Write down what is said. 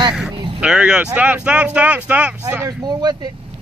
There you go. Stop, stop, stop, stop, stop. Hey, there's more with it.